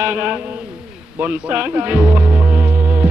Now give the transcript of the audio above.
ងបុនសាងយួ។